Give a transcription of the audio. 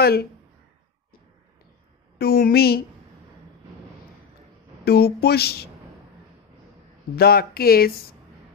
To me to push the case.